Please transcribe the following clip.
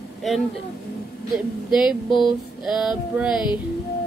And they both pray.